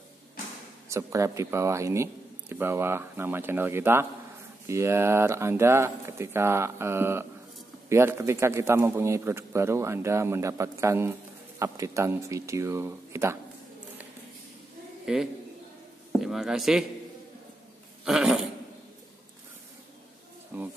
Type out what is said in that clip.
subscribe di bawah ini, di bawah nama channel kita, biar Anda ketika kita mempunyai produk baru, Anda mendapatkan updatean video kita. Oke, terima kasih. Semoga.